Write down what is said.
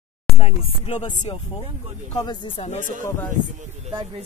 Line is global CFO, covers this and also covers that.